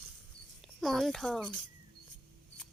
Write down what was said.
หมอนทอง